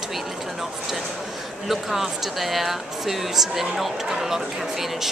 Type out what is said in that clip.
To eat little and often, look after their food so they're not got a lot of caffeine and